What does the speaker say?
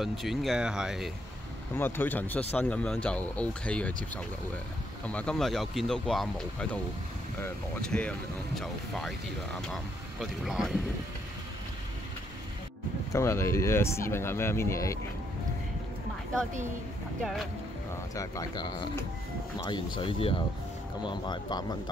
輪轉嘅係，咁啊推陳出新咁樣就 OK 嘅，接受到嘅。同埋今日又見到個阿毛喺度攞車咁樣就快啲啦，啱啱嗰條 line。今日嚟嘅使命係咩啊？Mini A 買多啲薑。啊，真係敗家！買完水之後，咁啊買8蚊。